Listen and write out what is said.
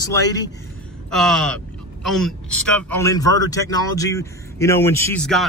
Lady on stuff, on inverter technology. You know, when she's got